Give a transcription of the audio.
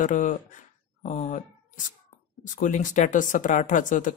Schooling status 17-18चं तर.